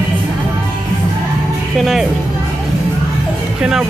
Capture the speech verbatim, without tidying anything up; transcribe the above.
Can I, can I?